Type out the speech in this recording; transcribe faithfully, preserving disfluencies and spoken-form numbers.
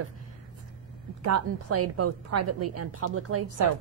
Gotten played both privately and publicly. So.